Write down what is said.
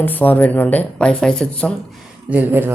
4 വരുന്നുണ്ട്. വൈഫൈ 6ഉം ഇതിൽ വരുന്നുണ്ട്.